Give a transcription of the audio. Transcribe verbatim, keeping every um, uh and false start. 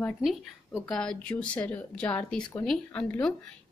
వాటిని ఒక juicer jar తీసుకొని అందులో.